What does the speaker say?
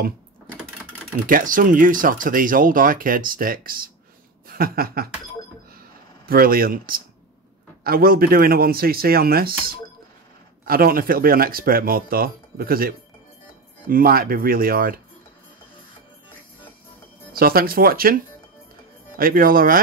And get some use out of these old arcade sticks. Brilliant. I will be doing a 1cc on this. I don't know if it'll be on expert mode though, because it might be really hard. So thanks for watching. I hope you're all alright.